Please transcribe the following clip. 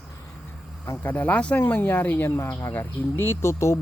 Ang kadalasang mangyari niyan mga kagar, hindi tutubo.